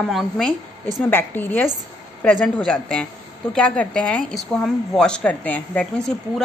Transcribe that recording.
Amount में इसमें bacterias present हो जाते हैं। तो क्या करते हैं, इसको हम वॉश करते हैं। That means ये पूरा।